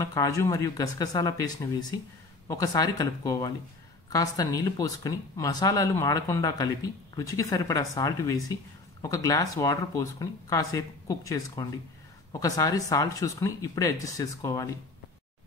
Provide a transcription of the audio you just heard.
కాజు మరియు గసగసాల పేస్ట్ని వేసి ఒకసారి కలుపుకోవాలి. కాస్త నీళ్లు పోసుకుని మసాలాలు మాడకుండా కలిపి రుచికి సరిపడా సాల్ట్ వేసి ఒక గ్లాస్ వాటర్ పోసుకుని కాసేపు కుక్ చేసుకోండి. ఒకసారి సాల్ట్ చూసుకుని ఇప్పుడే అడ్జస్ట్ చేసుకోవాలి.